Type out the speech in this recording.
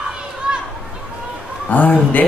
아유, 내.